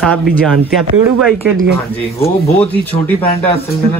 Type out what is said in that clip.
आप भी जानते हैं पेड़ू भाई के लिए। हाँ जी, वो बहुत ही छोटी पैंट है असल में ना।